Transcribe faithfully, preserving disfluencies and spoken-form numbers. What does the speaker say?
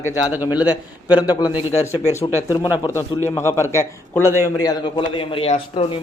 ஜாதகம் எழுத, பிறந்த குழந்தைகளுக்கு அரிசி பேர் சூட்ட, திருமண பொருத்தம் துல்லியமாக பார்க்க, குலதெய்வம் அறியாதவங்க குலதெய்வம் அறிய, அஸ்ட்ரோ.